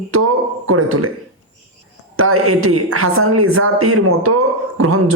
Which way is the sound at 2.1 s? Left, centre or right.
Right.